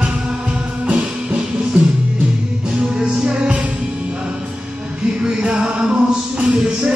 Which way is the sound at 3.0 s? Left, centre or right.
Right.